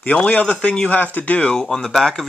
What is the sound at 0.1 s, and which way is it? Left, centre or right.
Speech, left.